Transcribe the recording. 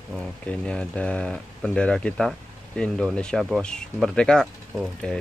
Oke, ini ada bendera kita Indonesia bos, merdeka. Oh,